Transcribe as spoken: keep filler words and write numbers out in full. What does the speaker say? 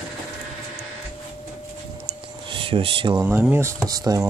Все село на место. Ставим.